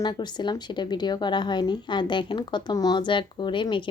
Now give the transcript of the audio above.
করছিলাম সেটা ভিডিও করা হয়নি। আর দেখেন কত মজা করে মেখে।